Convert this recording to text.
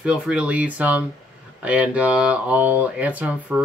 Feel free to leave some, and I'll answer them for